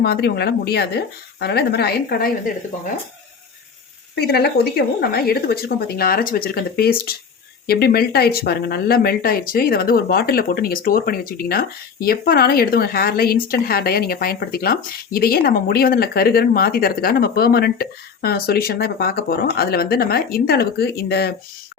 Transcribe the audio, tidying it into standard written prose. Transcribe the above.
மாதிரி உங்களால் முடியாது. அதனால் இந்த மாதிரி அயன் கடாய் வந்து எடுத்துக்கோங்க. இப்போ இது நல்லா கொதிக்கவும் நம்ம எடுத்து வச்சிருக்கோம் பார்த்தீங்களா, அரைச்சி வச்சிருக்க அந்த பேஸ்ட் எப்படி மெல்ட் ஆயிடுச்சு பாருங்க, நல்லா மெல்ட் ஆயிடுச்சு. இதை வந்து ஒரு பாட்டிலில் போட்டு நீங்கள் ஸ்டோர் பண்ணி வச்சுக்கிட்டீங்கன்னா எப்போனாலும் எடுத்து உங்கள் ஹேரில் இன்ஸ்டன்ட் ஹேர் டையாக நீங்கள் பயன்படுத்திக்கலாம். இதையே நம்ம முடியை வந்து நல்லா கருகருன்னு மாற்றி தரதுக்காக நம்ம பெர்மனன்ட் சொல்யூஷன் தான் இப்போ பார்க்க போகிறோம். அதில் வந்து நம்ம இந்த அளவுக்கு இந்த